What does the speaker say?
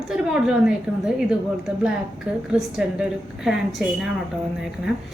അടുത്തൊരു മോഡൽ വന്നേക്കുന്നത് ഇതുപോലത്തെ ബ്ലാക്ക് ക്രിസ്റ്റലിന്റെ ഒരു ഹാൻഡ് ചെയിനാണ് കേട്ടോ വന്നേക്കണേ.